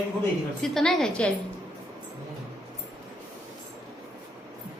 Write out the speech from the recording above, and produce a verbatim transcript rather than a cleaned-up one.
कुठे आहे तिकडे? तिथं नाही काय चावी?